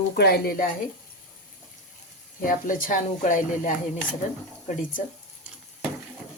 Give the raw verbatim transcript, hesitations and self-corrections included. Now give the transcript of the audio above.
उकळायलेलं आहे. हे आपलं छान उकळायलेलं आहे मिश्रण कढीचं.